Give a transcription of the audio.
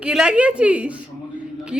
কি লাগিয়েছিস? কি?